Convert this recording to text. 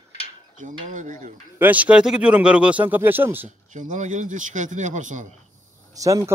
Jandarmayı bekliyorum. Ben şikayete gidiyorum karakola. Sen kapıyı açar mısın? Jandarma gelince şikayetini yaparsın abi. Sen